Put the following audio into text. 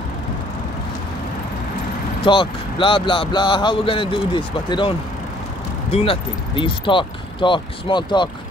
Talk, blah, blah, blah, how we gonna do this? But they don't do nothing. They just talk, talk, small talk.